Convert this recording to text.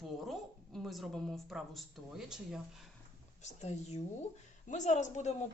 Пору. Ми зробимо вправу стоячи. Я встаю. Ми зараз будемо.